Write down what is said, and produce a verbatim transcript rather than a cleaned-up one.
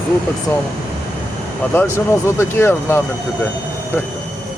Внизу так само. А далі у нас отакий орнамент іде.